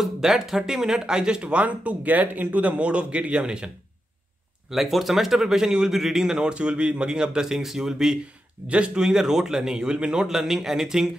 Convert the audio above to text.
That 30 minute, I just want to get into the mode of GATE examination. Like for semester preparation, you will be reading the notes, you will be mugging up the things, you will be just doing the rote learning. You will be not learning anything.